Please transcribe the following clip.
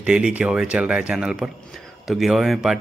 Daily give away चल रहा है चैनल पर, तो गिव अवे में।